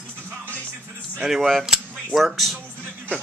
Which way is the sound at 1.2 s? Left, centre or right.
Centre.